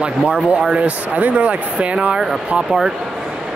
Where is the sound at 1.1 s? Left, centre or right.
Right.